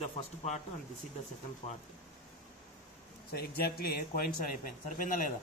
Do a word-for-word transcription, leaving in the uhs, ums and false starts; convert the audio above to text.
The first part and this is the second part. So exactly coincide అయిపోయింది, సరిపోయిందా లేదా?